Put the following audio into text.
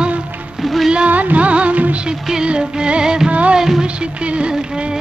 भुलाना मुश्किल है, हाय मुश्किल है।